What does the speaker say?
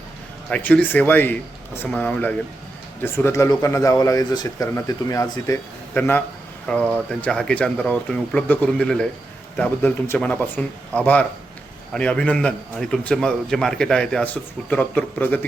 Actually सेवा ही असं म्हणावं लागेल. जे सुरतला लोकांना जावं लागायचं शेतकऱ्यांना, ते तुम्ही आज इथे त्यांना त्यांच्या हाकेच्या अंतरावर तुम्ही उपलब्ध करून दिलेलं आहे. त्याबद्दल तुमच्या मनापासून आभार आणि अभिनंदन. आणि तुमचे जे मार्केट आहे ते असंच उत्तरोत्तर प्रगती.